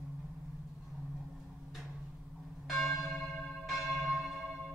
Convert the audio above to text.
(no speech)